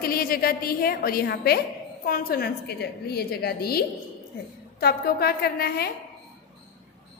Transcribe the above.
के लिए जगह दी है और यहाँ पे कॉन्सोनेंट्स के लिए जगह दी है। तो आपको क्या करना है?